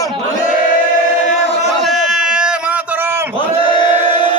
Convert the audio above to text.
Vande Mataram.